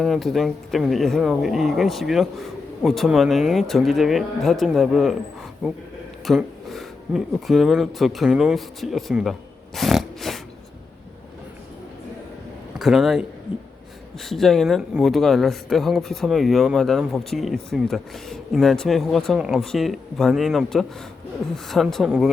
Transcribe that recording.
도전했기 때문에 예상이익은 11억 5천만 원이 전기 대비 4.4배 그야말로 더 경이로운 수치였습니다. 그러나 시장에는 모두가 알았을 때 황급히 사면 위험하다는 법칙이 있습니다. 이날 아침에 호가성 없이 반이 넘죠. 3,500.